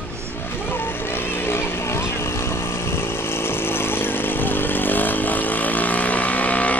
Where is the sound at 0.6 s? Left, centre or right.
Left.